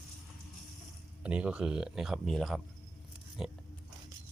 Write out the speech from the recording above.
อันนี้ก็คือนี่ครับมีแล้วครับ นี่